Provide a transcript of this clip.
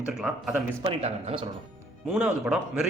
கொடுத்துருக்கலாம், அதை மிஸ் பண்ணிட்டாங்கன்னு தாங்க சொல்லணும். மூணாவது படம்.